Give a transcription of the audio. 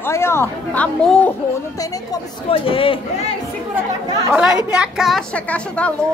Olha, ó, a murro, não tem nem como escolher. Ei, segura tua caixa. Olha aí minha caixa, a caixa da Lu.